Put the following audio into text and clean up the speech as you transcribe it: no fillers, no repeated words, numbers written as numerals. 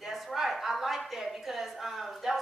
That's right. I like that because that was.